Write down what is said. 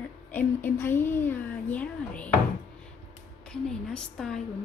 Em thấy giá rất là rẻ. Cái này nó style của.